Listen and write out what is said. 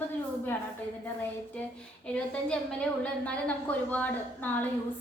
രൂപയാണ് കേട്ടോ ഇതിന്റെ റേറ്റ്. 75 ml ഉള്ളൂ. എന്നാലും നമുക്ക് ഒരുപാട് നാൾ യൂസ്.